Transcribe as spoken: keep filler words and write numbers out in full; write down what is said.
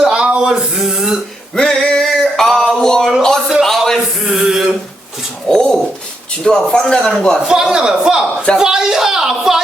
Ours. We are us ours. 그쵸. 오, 진도가 팍 나가는 것 같아요. 팍 나가요, 팍! 자. Fire!